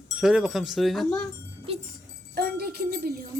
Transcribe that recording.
Söyle bakalım sırayı. Ama bir öncekini biliyorum.